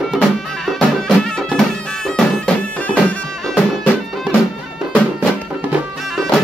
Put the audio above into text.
(no speech)